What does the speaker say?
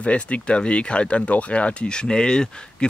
Befestigter Weg halt dann doch relativ schnell.